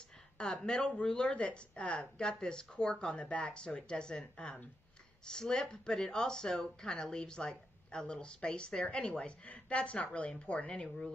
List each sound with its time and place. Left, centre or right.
0.4 s speech: centre